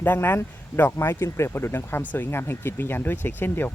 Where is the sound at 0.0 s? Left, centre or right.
Left.